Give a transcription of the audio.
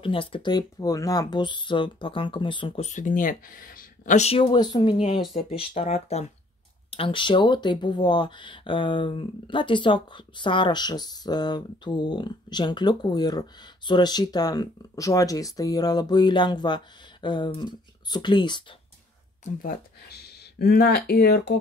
Nes kitaip, na, bus pakankamai sunku siuvinėt. Aš jau esu minėjusi apie šitą raktą anksčiau, tai buvo, na, tiesiog sąrašas tų ženkliukų ir surašyta žodžiais, tai yra labai lengva suklyst. Vat. Na ir